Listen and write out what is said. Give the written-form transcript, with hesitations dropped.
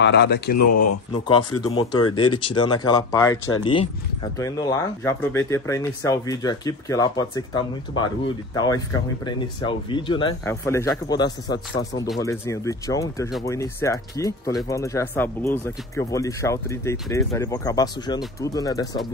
Parada aqui no cofre do motor dele, tirando aquela parte ali. Já tô indo lá, já aproveitei pra iniciar o vídeo aqui, porque lá pode ser que tá muito barulho e tal, aí fica ruim pra iniciar o vídeo, né? Aí eu falei, já que eu vou dar essa satisfação do rolezinho do Ichon, então eu já vou iniciar aqui. Tô levando já essa blusa aqui, porque eu vou lixar o 33, aí eu vou acabar sujando tudo, né, dessa blusa.